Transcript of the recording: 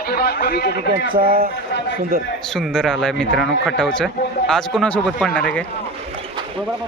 त्यांचा सुंदर. सुंदर आलाय मित्रांनो खटावचं. आज कोणासोबत पडणार आहे काय?